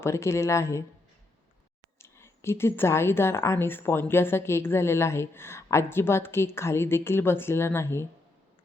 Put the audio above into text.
वापर केलेला आहे. किती जाळीदार आणि स्पॉन्जी असा केक झालेला आहे. अजिबात केक खाली देखील बसलेला नाही.